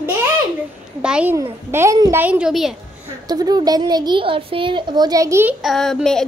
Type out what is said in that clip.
Dine, Dane, dine जो भी है। तो फिर वो डेन लेगी और फिर वो जाएगी।